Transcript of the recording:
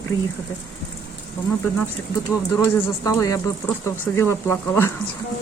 Приїхати. Бо ми б нас, якби то в дорозі застало, я би просто сиділа, плакала.